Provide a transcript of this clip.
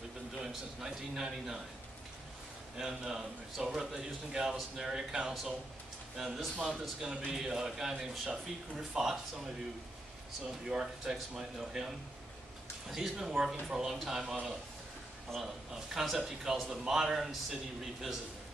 We've been doing since 1999. And it's over at the Houston Galveston Area Council. And this month it's going to be a guy named Shafiq Rifaat. Some of you architects might know him. And he's been working for a long time on a concept he calls the Modern City Revisited.